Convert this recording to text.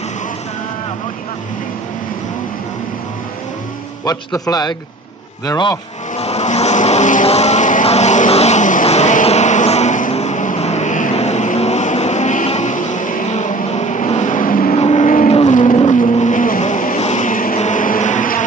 Watch the flag. They're off.